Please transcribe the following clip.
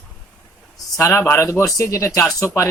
সারা ভারতবর্ষে যেটা 400 পারের।